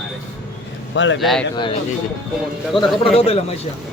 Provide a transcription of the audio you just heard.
ભલે. લાઈટ મારે દીધી. તો કપડા ધોતેલા મૈસા.